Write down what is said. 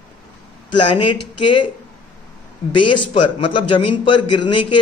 Planet के base पर, मतलब जमीन पर गिरने के।